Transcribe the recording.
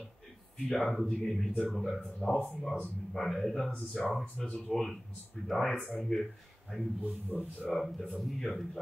Viele andere Dinge im Hintergrund einfach laufen. Also mit meinen Eltern ist es ja auch nichts mehr so toll. Ich bin da jetzt eingebunden und mit der Familie und den kleinen.